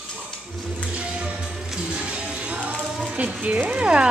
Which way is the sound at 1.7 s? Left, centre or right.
Centre.